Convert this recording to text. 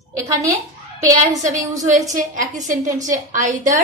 এখানে পেয়ার হিসাবে ইউজ হয়েছে একই সেন্টেন্সে আইদার।